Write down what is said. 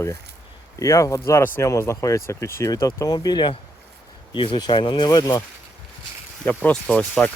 І я от зараз в ньому знаходяться ключі від автомобіля. Їх, звичайно, не видно. Я просто ось так.